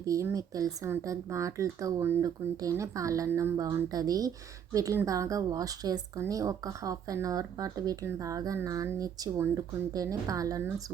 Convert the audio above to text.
బియ్యం మీకు తెలిసి ఉంటుంది, వాటితో వండుకుంటేనే పాలన్నం బాగుంటుంది. వీటిని బాగా వాష్ చేసుకొని ఒక half an hour పాటు వీటిని బాగా నాననిచ్చి వండుకుంటేనే పాలన్నం.